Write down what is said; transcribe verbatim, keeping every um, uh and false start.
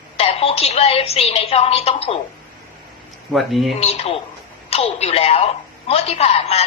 แต่ผู้คิดว่า FC ในช่องนี้ต้องถูก งวดนี้ มีถูก ถูกอยู่แล้วงวดที่ผ่านมา